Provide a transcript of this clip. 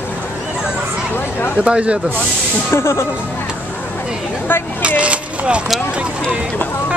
यता आइज यता। Thank you. Welcome. Thank you.